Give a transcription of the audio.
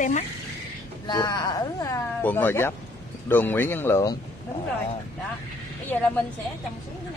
Xe mắt là ở quận Gò Vấp, đường Nguyễn Văn Lượng. Đúng rồi. Đó. Bây giờ là mình sẽ trồng xuống.